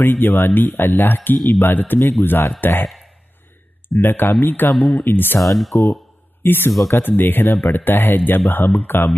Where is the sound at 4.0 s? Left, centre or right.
Left.